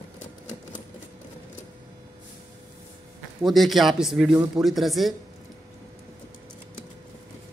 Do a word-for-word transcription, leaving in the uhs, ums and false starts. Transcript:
वो देखिए आप इस वीडियो में पूरी तरह से।